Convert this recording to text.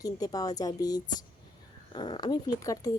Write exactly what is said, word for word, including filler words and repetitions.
কিনতে পাওয়া যায় বীজ। আমি ফ্লিপকার্ট থেকে।